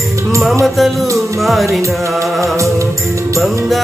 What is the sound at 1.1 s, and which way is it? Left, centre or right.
Music, centre.